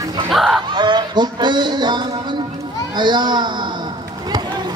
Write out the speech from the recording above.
Okay, yan. Aya.